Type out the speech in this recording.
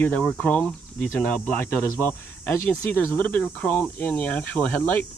Here that were chrome, these are now blacked out as well. As you can see, there's a little bit of chrome in the actual headlight.